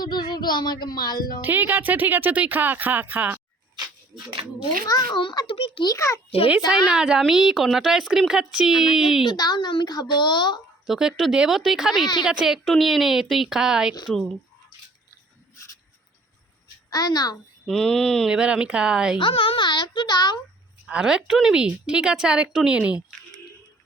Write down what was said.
শুধু শুধু আমাকে মারলো। ঠিক আছে ঠিক আছে, তুই খা খা খা। ওমা ওমা, তুমি কি খাচ্ছ? এই সাইনাজ, আমি কর্ণাটক আইসক্রিম খাচ্ছি। আমাকে একটু দাও না, আমি খাবো। তোকে একটু দেবো, তুই খাবি? ঠিক আছে, একটু নিয়ে নে, তুই খা একটু। আরে নাও। এবার আমি খাই। ও মামা, আর একটু দাও। আরো একটু নিবি? ঠিক আছে, আর একটু নিয়ে নে।